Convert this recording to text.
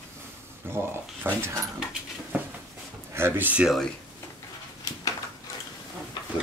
Oh, fun time. Happy silly.